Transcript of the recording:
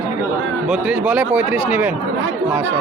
32 বলে 35 নেবেন। মাশাআল্লাহ।